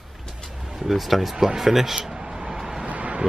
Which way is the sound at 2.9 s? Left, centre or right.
Right.